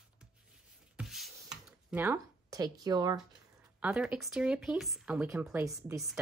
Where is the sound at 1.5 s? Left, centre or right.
Centre.